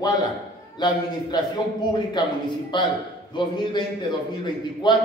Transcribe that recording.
La Administración Pública Municipal 2020-2024.